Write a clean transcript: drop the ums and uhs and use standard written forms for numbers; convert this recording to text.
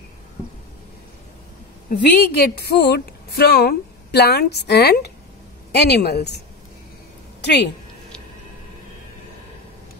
We get food from plants and animals. 3.